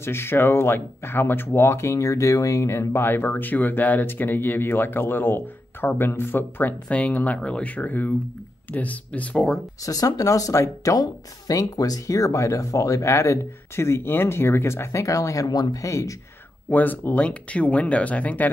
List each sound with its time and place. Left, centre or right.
0.0 s speech: left
6.9 s speech: centre
9.8 s speech: left
15.4 s speech: left
16.7 s speech: left